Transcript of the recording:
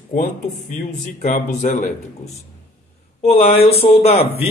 quanto fios e cabos elétricos. Olá, eu sou o Davi.